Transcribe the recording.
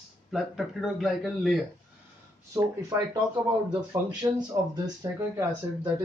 peptidoglycan layer. So if I talk about the functions of this teichoic acid, that